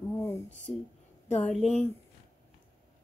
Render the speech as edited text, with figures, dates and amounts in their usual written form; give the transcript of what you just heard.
Oh, si darling.